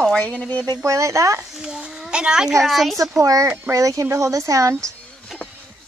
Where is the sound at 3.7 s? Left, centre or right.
Right.